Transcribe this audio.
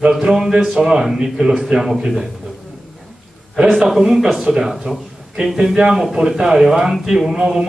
D'altronde sono anni che lo stiamo chiedendo. Resta comunque assodato che intendiamo portare avanti un nuovo